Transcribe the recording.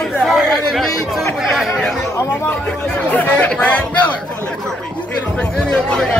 Sorry, I didn't mean to, but goddamn it. You said Brad Miller. You could have picked any other nigga.